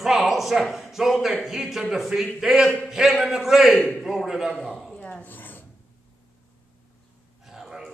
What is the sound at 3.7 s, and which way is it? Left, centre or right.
Speech, left.